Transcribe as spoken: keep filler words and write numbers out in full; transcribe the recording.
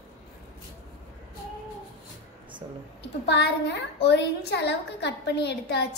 சொல்லு. இப்போ பாருங்க, ஒரு இன்ச் அளவுக்கு கட் பண்ணி எடுத்தாச்சு.